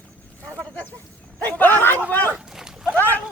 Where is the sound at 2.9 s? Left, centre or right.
Left.